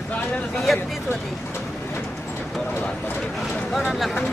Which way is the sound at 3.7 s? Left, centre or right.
Centre.